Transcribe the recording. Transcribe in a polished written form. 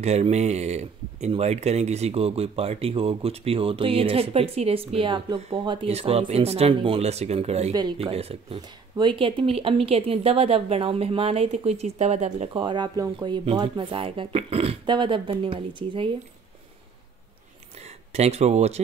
घर में इनवाइट करें किसी को, कोई पार्टी हो, कुछ भी हो, तो ये झटपट सी रेसिपी है, आप लोग बहुत ही इसको आप instant boneless chicken कढ़ाई भी कह सकते हैं। वही कहती मेरी अम्मी कहती हैं दवा दव बनाओ, मेहमान आए थे कोई चीज़ दवा दव रखो, और आप लोगों को ये बहुत मज़ा आएगा कि दवा दव बनने वाली चीज़ है ये। Thanks for watching.